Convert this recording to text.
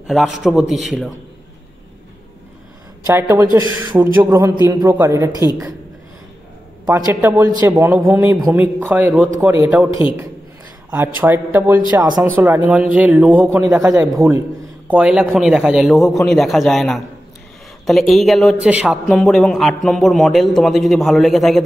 রাষ্ট্রপতি ছিল। চারটা বলছে সূর্যগ্রহণ তিন প্রকার, এটা ঠিক। পাঁচেরটা বলছে বনভূমি ভূমিক্ষয় রোধ করে, এটাও ঠিক। আর ছয়েরটা বলছে আসানসোল রানীগঞ্জে লৌহ খনি দেখা যায়, ভুল, কয়লা খনি দেখা যায়, লৌহ খনি দেখা যায় না। তাহলে এই গেল হচ্ছে 7 নম্বর এবং 8 নম্বর মডেল। তোমাদের যদি ভালো লেগে থাকে।